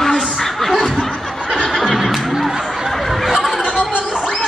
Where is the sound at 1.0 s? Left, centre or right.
Centre.